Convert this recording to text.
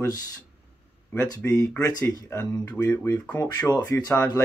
We had to be gritty, and we've come up short a few times.